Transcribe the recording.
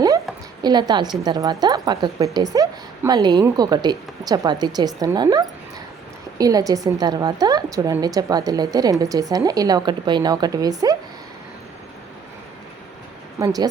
ఇలా తాల్చిన తర్వాత పక్కకు పెట్టేసి మళ్ళీ ఇంకొకటి చపాతీ చేస్తున్నాను. ఇలా చేసిన తర్వాత చూడండి, చపాతీలు అయితే రెండు చేశాను. ఇలా ఒకటి పైన ఒకటి వేసి మంచిగా.